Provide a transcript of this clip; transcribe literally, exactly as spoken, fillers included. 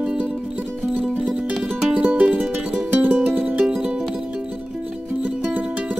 (no speech)